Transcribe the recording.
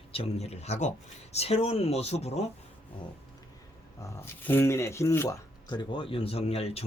정리를 하고 새로운 모습으로 국민의힘과 그리고 윤석열.